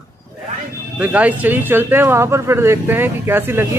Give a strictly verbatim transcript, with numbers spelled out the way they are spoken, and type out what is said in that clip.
तो गाइस चलिए चलते हैं वहाँ पर, फिर देखते हैं कि कैसी लगी।